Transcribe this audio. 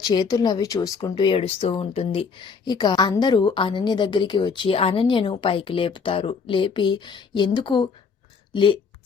చేతులను అవి చూసుకుంటూ ఏడుస్తూ ఉంటుంది. ఇక అందరూ అనన్య దగ్గరికి వచ్చి అనన్యను పైకి లేపుతారు. లేపి ఎందుకు లే.